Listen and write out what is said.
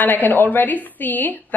And I can already see